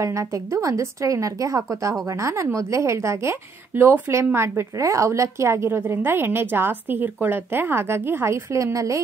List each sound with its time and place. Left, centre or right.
0.0 s a woman's voice: right